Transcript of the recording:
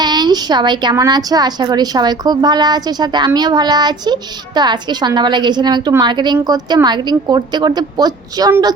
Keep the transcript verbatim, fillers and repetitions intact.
সবাই কেমন আছো? আশা করি সবাই খুব ভালো আছে, সাথে আমিও ভালো আছি। তো আজকে সন্ধ্যাবেলা গেছিলাম একটু মার্কেটিং করতে। মার্কেটিং করতে করতে প্রচণ্ড।